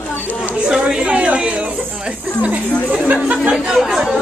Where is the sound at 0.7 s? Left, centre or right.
Centre.